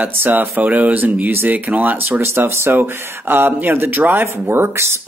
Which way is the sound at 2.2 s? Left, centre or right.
Right.